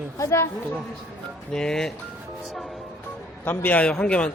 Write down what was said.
가자. 네. 담비아요 한 개만.